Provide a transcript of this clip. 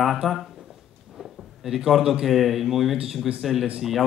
Ricordo che il Movimento 5 Stelle si